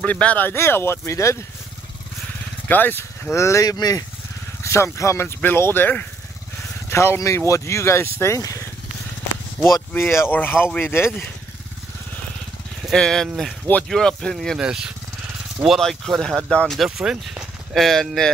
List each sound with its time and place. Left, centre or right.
0.0 s speech: centre; by 1.4 s left
2.7 s speech: left
3.6 s speech: left
4.6 s speech: left
6.9 s speech: left
9.9 s speech: left
12.9 s speech: centre
14.6 s speech: centre
17.0 s speech: centre